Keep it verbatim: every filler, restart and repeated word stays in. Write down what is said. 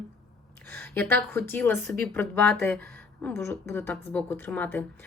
Я так хотіла собі придбати, ну, буду так збоку тримати.